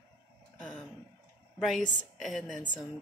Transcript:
rice and then some